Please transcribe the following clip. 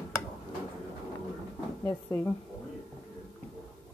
Let's see.